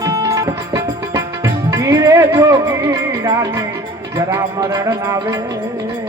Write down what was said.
ઈરે જોગીડાને જરા મરણ આવે.